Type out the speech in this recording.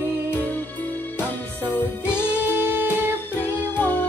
I'm so deeply.